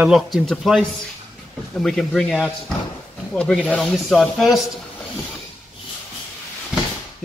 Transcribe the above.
Locked into place, and we can bring out, well, I'll bring it out on this side first.